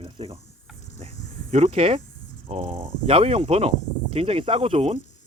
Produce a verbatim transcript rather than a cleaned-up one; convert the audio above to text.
새거. 네. 요렇게 어, 야외용 버너 굉장히 싸고 좋은.